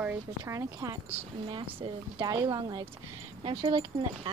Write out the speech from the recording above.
We're trying to catch massive daddy longlegs. And I'm sure like in the